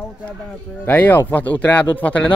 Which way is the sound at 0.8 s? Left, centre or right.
Left.